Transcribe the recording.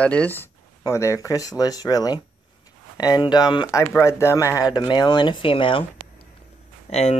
That is, or their chrysalis, really. And I bred them. I had a male and a female. And